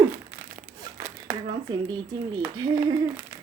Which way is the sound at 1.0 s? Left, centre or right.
Centre.